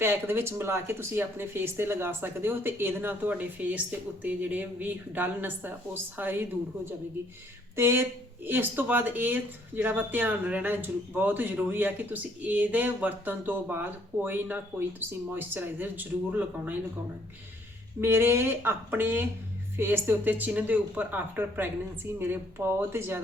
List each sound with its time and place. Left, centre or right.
0.0 s speech: right
7.8 s speech: right
18.0 s speech: right